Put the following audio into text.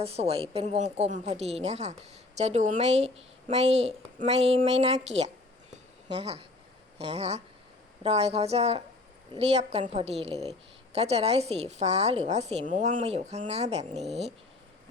สวยเป็นวงกลมพอดีเนี่ยค่ะ จะดูไม่น่าเกลียด นะคะ นะคะ รอยเขาจะเรียบกันพอดีเลย ก็จะได้สีฟ้าหรือว่าสีม่วงมาอยู่ข้างหน้าแบบนี้